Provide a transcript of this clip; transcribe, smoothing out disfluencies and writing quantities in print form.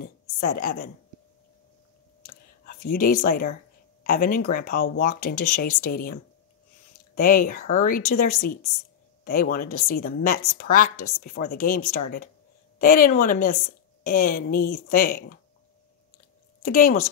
Said Evan. A few days later, Evan and Grandpa walked into Shea Stadium. They hurried to their seats. They wanted to see the Mets practice before the game started. They didn't want to miss anything. The game was